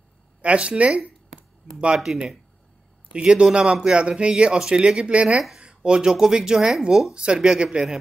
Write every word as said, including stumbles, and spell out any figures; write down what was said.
Ashleigh Barty ने। तो ये दो नाम आपको याद रखने हैं। ये ऑस्ट्रेलिया की प्लेयर हैं और जोकोविक जो हैं वो सर्बिया के प्लेयर हैं।